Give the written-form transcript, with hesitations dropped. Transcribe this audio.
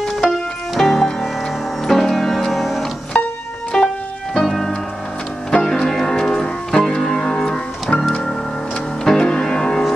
(no speech)